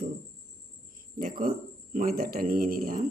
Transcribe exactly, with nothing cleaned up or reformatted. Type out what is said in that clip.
দেখো, ময়দাটা নিয়ে নিলাম।